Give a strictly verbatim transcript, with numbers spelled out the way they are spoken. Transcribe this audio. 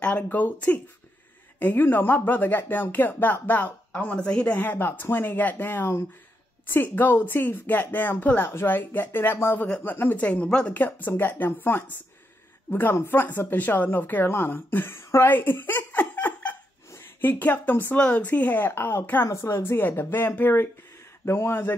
Out of gold teeth. And you know, my brother got down kept about, about, I want to say he didn't have about twenty goddamn te- gold teeth, goddamn pullouts, right? Got that motherfucker, let me tell you, my brother kept some goddamn fronts. We call them fronts up in Charlotte, North Carolina, right? He kept them slugs. He had all kind of slugs. He had the vampiric, the ones that